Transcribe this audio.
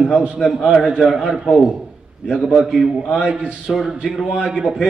Ha u snem 2020, ïa kaba ki u ai ki sur jingrwai kiba pher.